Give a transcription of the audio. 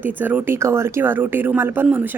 तिचं रोटी कवर किंवा रोटी रुमाल पण म्हणू शकता.